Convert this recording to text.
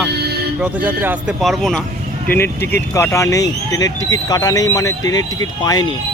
রথযাত্রায় আসতে পারবো না, ট্রেনের টিকিট কাটা নেই। ট্রেনের টিকিট কাটা নেই মানে ট্রেনের টিকিট পাইনি।